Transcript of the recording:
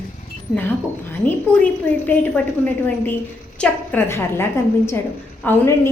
నాకు పానీపూరి ప్లేట్ పట్టుకున్నటువంటి చక్రధారిలా కనిపించాడు. అవునండి.